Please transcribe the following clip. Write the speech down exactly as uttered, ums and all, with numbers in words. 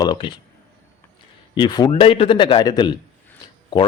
അതൊക്കെ ഈ ഫുഡ് ഐറ്റത്തിന്റെ കാര്യത്തിൽ.